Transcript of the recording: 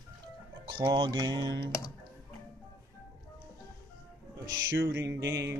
A claw game, a shooting game.